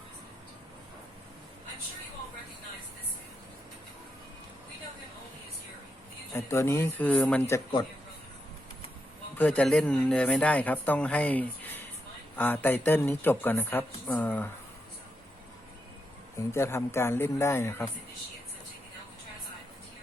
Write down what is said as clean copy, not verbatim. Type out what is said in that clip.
I'm sure you all recognize this man. We know him only as Yuri. ไอตัวนี้คือมันจะกดเพื่อจะเล่นเลยไม่ได้ครับ ต้องให้title นี้จบก่อนนะครับถึงจะทำการเล่นได้นะครับ Initiates have taken Alcatraz Island.